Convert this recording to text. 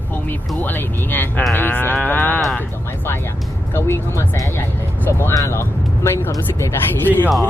คงมีพลุอะไรอย่างนี้ไงได้ยินเสียงคนแบบว่าจุดดอกไม้ไฟอ่ะ ก็วิ่งเข้ามาแซะใหญ่เลยส่วนโมอาเหรอ ไม่มีความรู้สึกใดๆ จริงเหรอ?